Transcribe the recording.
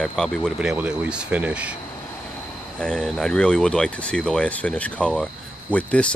I probably would have been able to at least finish. And I really would like to see the last finished color. With this